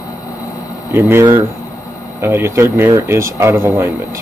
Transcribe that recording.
Your third mirror is out of alignment.